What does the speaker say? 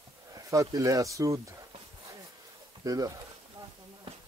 Infatti le a sud.